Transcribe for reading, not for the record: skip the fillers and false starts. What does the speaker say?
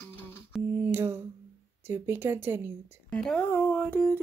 To be continued.